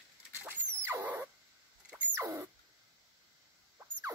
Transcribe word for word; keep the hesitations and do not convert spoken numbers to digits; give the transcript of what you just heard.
(no speech)